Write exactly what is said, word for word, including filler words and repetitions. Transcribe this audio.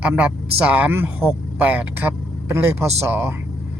อันดับ สามหกแปด ครับ เป็นเลขพศ.